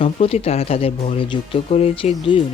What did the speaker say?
সম্প্রতি তারা তাদের বহরে যুক্ত করেছে দুই।